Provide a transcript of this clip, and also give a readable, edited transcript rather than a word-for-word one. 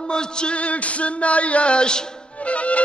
Çıksın yaş.